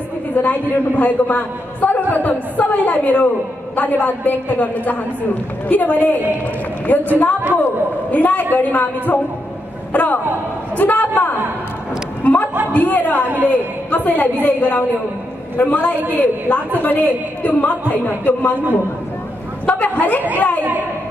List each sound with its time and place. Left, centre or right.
0.4 s a man's voice: left
10.8 s a sound: left
12.7 s a man's voice: left
19.6 s a woman's voice: left